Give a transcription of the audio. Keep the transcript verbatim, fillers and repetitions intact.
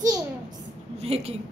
Making.